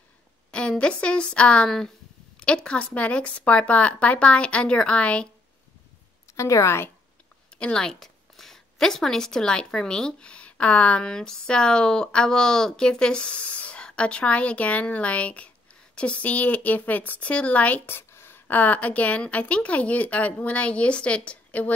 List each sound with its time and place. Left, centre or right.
0.5 s a woman's voice: centre
6.3 s a woman's voice: left
7.5 s a woman's voice: centre